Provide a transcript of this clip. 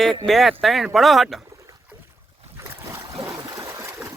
1, 2, 3, પડો હટ.